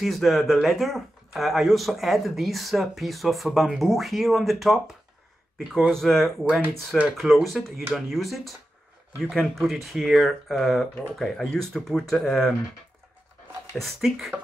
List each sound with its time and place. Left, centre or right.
0.0 s speech: centre
13.7 s speech: centre